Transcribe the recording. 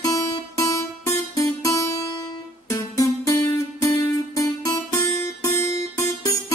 (no speech)